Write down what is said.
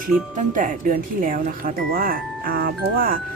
คลิปตั้งแต่เดือนที่แล้วนะคะ แต่ว่าเพราะว่า